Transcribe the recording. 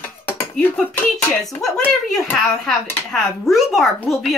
You put peaches, whatever you have. Rhubarb will be